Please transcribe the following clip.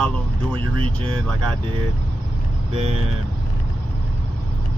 Doing your regen like I did, then.